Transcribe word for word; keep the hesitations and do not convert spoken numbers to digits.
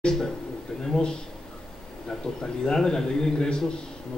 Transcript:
Esta, tenemos la totalidad de la ley de ingresos, no.